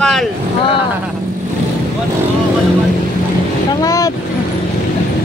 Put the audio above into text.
Oh. Salamat.